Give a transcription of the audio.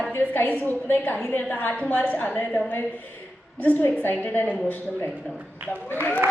8 दिवस काही झोप नाही, काही नाही. आता 8 मार्च आलंय, त्यामुळे just too excited and emotional right now.